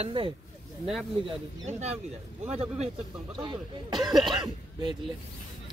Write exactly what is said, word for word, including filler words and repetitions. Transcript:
Snap नहीं जानी चाहिए। स्नैप नहीं जानी, वो मैं जब भी भेज सकता हूँ, पता है? भेज ले।